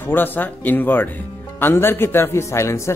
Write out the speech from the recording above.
थोड़ा सा इनवर्ड है, अंदर की तरफ ये साइलेंसर।